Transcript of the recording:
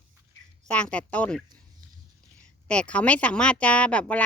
สร้างแต่ต้น แต่เขาไม่สามารถจะแบบเวลา